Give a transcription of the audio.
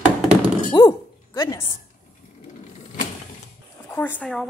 Ooh, goodness. Of course, they always